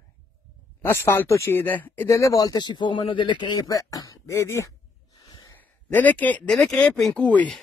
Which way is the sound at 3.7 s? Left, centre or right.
Left.